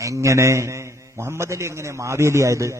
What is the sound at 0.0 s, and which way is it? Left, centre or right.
A man's voice, right.